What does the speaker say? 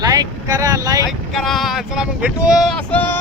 Like करा, like. Like करा. चला मग भेटू असं.